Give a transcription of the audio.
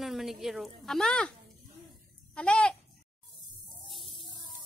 Manig iro. Ama! Ale!